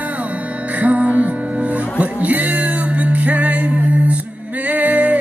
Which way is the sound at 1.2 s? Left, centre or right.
Centre.